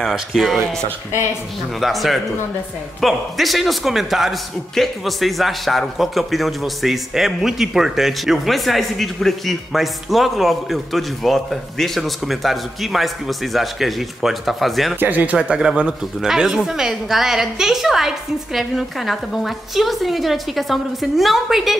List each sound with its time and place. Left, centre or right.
0.1 s a man's voice: centre
1.8 s a man's voice: centre
15.0 s speech: right
15.3 s a man's voice: centre